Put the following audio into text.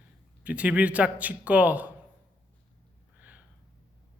পৃথিবীর চাকচিক্য।